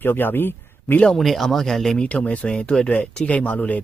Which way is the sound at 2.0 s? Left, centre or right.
Left.